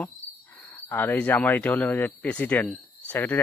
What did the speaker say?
আর এই যে আমার এটা হলো যে প্রেসিডেন্ট, সেক্রেটারি।